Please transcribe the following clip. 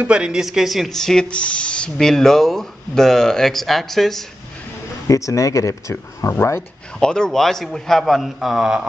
But in this case, since it's below the x-axis, it's negative 2, all right? Otherwise, if we have an